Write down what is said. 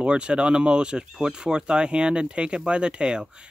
Lord said unto Moses, Put forth thy hand and take it by the tail.